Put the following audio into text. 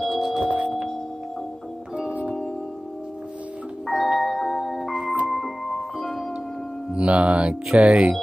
9K.